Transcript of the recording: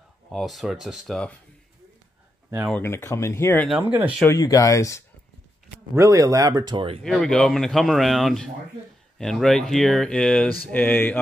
All sorts of stuff. Now we're going to come in here, and I'm going to show you guys really a laboratory. Here we go. I'm going to come around, and right here is a